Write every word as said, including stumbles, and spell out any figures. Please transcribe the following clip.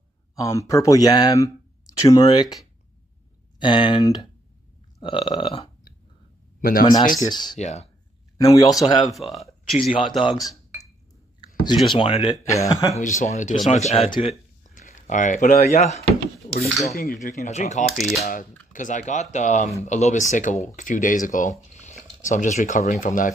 Um, purple yam, turmeric, and uh, Monascus? Monascus. Yeah. And then we also have uh, cheesy hot dogs. You just wanted it. Yeah, we just wanted to do Just wanted to add to it. All right. But uh, yeah. What are you drinking? You're drinking I drink coffee, yeah, because I got um, a little bit sick a few days ago. So I'm just recovering from that.